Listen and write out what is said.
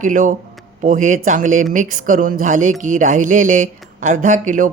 Kilo पोहे चांगले mix करून झाले की राहिलेले अर्धा किलो.